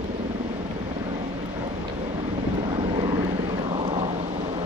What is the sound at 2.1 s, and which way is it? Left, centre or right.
Vehicle, centre.